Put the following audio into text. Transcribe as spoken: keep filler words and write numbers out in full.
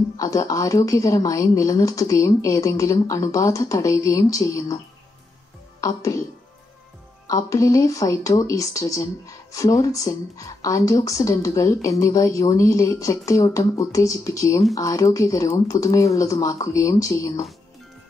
അത് ആരോഗ്യകരമായി നിലനിർത്തുകയും ഏതെങ്കിലും അണുബാധ തടയുകയും ചെയ്യുന്നു. ആപ്പിൾ. ആപ്പിളിലെ ഫൈറ്റോ ഈസ്ട്രജൻ, ഫ്ലോറിഡ്സിൻ, ആന്റിഓക്സിഡന്റുകൾ എന്നിവ യോനിയിലെ രക്തയോട്ടം ഉത്തേജിപ്പിക്കുകയും ആരോഗ്യകരവും പുതുമയുള്ളതുമാക്കുകയും ചെയ്യുന്നു.